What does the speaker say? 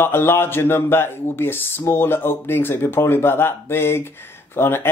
A larger number, it will be a smaller opening, so it'll be probably about that big on an